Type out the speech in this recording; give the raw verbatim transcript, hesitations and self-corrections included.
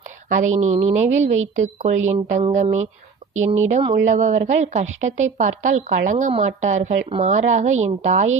அதை நீ நினைவில் வைத்துக்கொள் என் தங்கமே. என்னிடம் உள்ளவர்கள் கஷ்டத்தை பார்த்தால் கலங்க மாட்டார்கள். மாறாக என் தாயை.